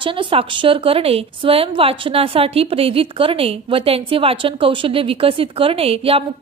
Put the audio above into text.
साक्षर करणे, स्वयं वाचनासाठी प्रेरित करणे व त्यांचे वाचन कौशल्य विकसित करणे या मुख्य.